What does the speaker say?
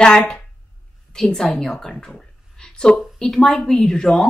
That things are in your control. So it might be wrong.